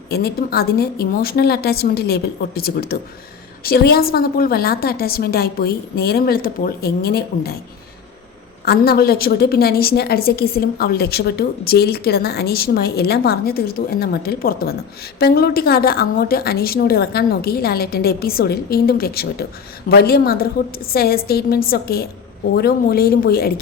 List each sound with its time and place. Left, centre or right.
0.1 s a woman's voice: left
8.6 s a woman's voice: left